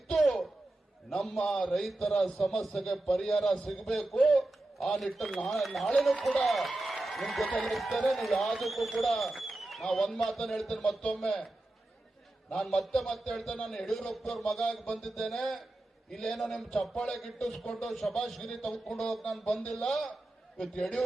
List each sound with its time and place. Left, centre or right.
0.1 s a sound: centre
1.1 s a man's voice: centre
12.5 s a man's voice: centre